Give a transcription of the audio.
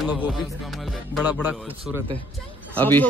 वो भी बड़ा बड़ा खूबसूरत है। अभी।